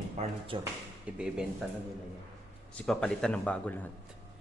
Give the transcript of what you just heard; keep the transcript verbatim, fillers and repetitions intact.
Furniture. Ibebenta na nila yan. Kasi papalitan ng bago lahat.